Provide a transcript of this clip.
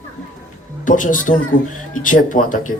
Poczęstunku i ciepła takie.